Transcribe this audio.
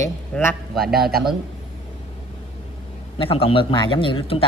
Lắc và đơ cảm ứng. Nó không còn mượt mà giống như chúng ta.